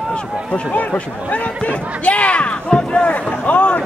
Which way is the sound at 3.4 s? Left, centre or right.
Left.